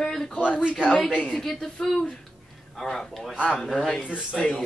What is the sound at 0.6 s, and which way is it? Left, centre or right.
Speech, right.